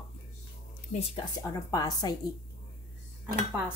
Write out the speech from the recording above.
ແມ່ຊິກະຊິເອົານ້ຳປາໃສ່ອີກ ເອົານ້ຳປາ.